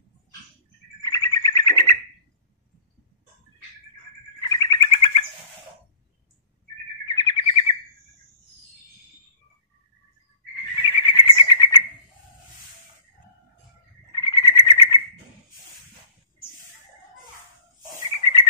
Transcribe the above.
(no speech)